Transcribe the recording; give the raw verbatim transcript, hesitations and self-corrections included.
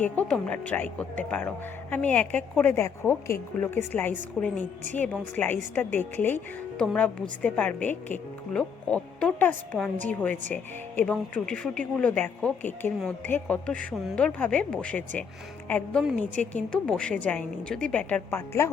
কেকও তোমরা ট্রাই করতে পারো। আমি এক এক করে দেখো কেকগুলোকে স্লাইস করে নিচ্ছি এবং স্লাইসটা দেখলেই তোমরা বুঝতে পারবে কেকগুলো কতটা স্পঞ্জি হয়েছে এবং টুটি ফ্রুটিগুলো দেখো কেকের মধ্যে কত সুন্দরভাবে বসেছে, একদম নিচে কিন্তু বসে যায়নি। যদি ব্যাটার পাতলা।